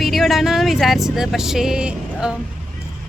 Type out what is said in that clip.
Video ഇടാനാണ് വിചാരിച്ചത്, പക്ഷേ.